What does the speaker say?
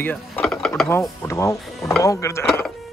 उठवाओ उठवाओ उठवाओ, गिर जाएगा।